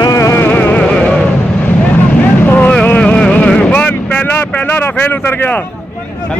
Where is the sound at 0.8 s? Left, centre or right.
Centre.